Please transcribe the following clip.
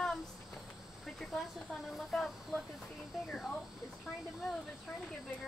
Comes. Put your glasses on and look up. Look, it's getting bigger. Oh, it's trying to move. It's trying to get bigger.